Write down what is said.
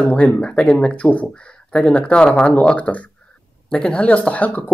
مهم، محتاج انك تشوفه، محتاج انك تعرف عنه أكتر. لكن هل يستحق؟